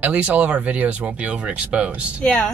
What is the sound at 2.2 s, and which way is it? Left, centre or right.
Speech, centre.